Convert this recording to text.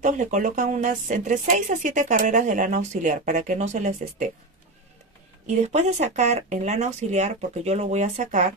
Le colocan unas entre 6 a 7 carreras de lana auxiliar para que no se les esteja. Y después de sacar en lana auxiliar, porque yo lo voy a sacar,